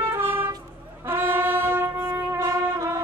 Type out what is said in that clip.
(no speech)